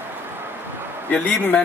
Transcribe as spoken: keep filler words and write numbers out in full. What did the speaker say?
Ihr lieben Menschen,